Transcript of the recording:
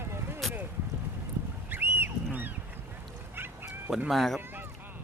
ฝนมาครับ